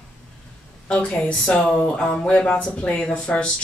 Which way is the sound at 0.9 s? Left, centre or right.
Left.